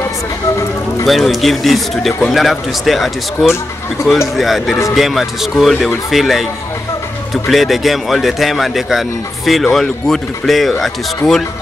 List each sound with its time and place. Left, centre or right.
1.0 s speech: centre